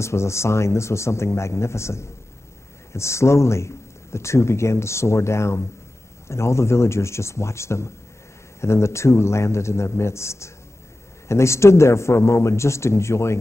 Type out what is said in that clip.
This was a sign. This was something magnificent. And slowly, the two began to soar down, and all the villagers just watched them. And then the two landed in their midst. And they stood there for a moment just enjoying.